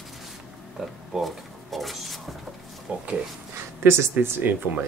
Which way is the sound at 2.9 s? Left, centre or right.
Right.